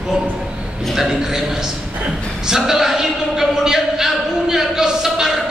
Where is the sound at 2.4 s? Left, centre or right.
Centre.